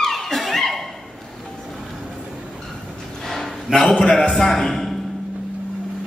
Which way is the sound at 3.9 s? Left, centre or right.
Centre.